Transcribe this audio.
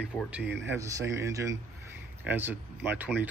2014. It has the same engine as my